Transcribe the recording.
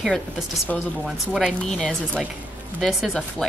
Here at this disposable one. So what I mean is like this is a flare.